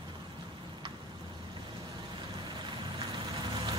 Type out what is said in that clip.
(no speech)